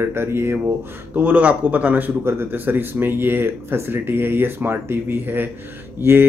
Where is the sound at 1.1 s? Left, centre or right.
Right.